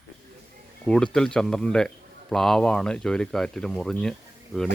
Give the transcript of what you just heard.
കൂടുതൽ ചന്ദ്രന്റെ പ്ലാവാണ് ചുഴലിക്കാറ്റിൽ മുറിഞ്ഞ് വീണ്.